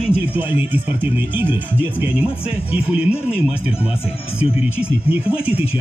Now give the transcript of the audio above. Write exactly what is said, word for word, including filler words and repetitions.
Интеллектуальные и спортивные игры, детская анимация и кулинарные мастер-классы. Все перечислить не хватит и часа.